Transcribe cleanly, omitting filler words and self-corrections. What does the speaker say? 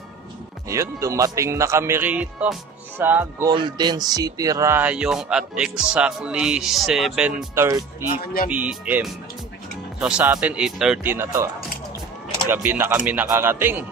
Ayun, dumating na kami rito sa Golden City Rayong at exactly 7:30 p.m. So sa atin, 8:30 na to. Gabi na kami nakarating.